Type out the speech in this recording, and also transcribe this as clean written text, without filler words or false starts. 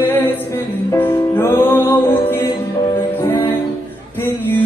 Spinning, no kidding, I can't pin you.